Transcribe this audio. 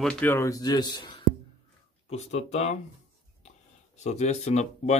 Во-первых, здесь пустота. Соответственно,